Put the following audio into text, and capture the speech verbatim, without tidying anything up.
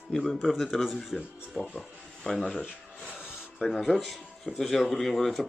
Nie byłem pewny, teraz już wiem. Spoko. Fajna rzecz. Fajna rzecz. Chociaż ja ogólnie wolę to.